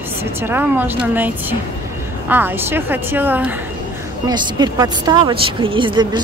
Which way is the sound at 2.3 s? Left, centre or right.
Centre.